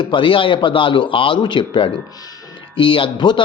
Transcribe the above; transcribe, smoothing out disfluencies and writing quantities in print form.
పర్యాయ పదాలు 6 చెప్పాడు. ఈ అద్భుత.